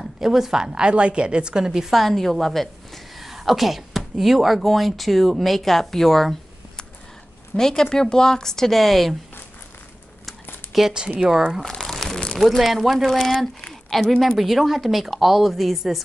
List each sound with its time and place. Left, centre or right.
0.0 s a woman's voice: centre
0.8 s a woman's voice: right
2.0 s a woman's voice: centre
7.5 s speech: centre
10.2 s a sound: centre
11.2 s speech: centre
12.0 s a sound: centre
12.4 s a woman's voice: centre